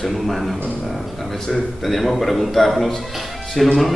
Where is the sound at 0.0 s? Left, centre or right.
Centre.